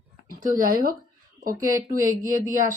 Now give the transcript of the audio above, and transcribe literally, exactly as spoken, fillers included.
তো যাই হোক, ওকে একটু এগিয়ে দিয়ে।